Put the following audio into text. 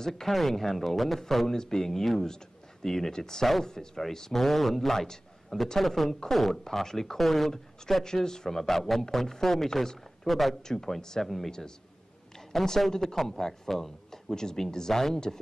As a carrying handle when the phone is being used. The unit itself is very small and light, and the telephone cord, partially coiled, stretches from about 1.4 meters to about 2.7 meters. And so to the Compactfone, which has been designed to fit